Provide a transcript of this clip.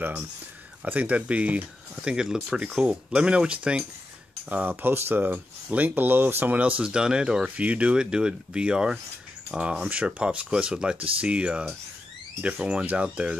I think it'd look pretty cool. Let me know what you think. Post a link below if someone else has done it, or if you do it, do it VR. I'm sure PopsQuest would like to see different ones out there.